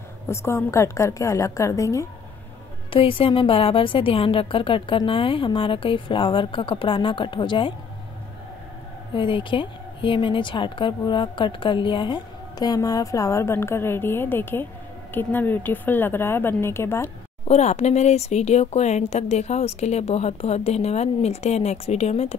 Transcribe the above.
उसको हम कट करके अलग कर देंगे। तो इसे हमें बराबर से ध्यान रखकर कट करना है, हमारा कोई फ्लावर का कपड़ा ना कट हो जाए। तो देखिए ये मैंने छांट कर पूरा कट कर लिया है। तो ये हमारा फ्लावर बनकर रेडी है। देखिए कितना ब्यूटीफुल लग रहा है बनने के बाद। और आपने मेरे इस वीडियो को एंड तक देखा उसके लिए बहुत बहुत धन्यवाद। मिलते हैं नेक्स्ट वीडियो में। तब।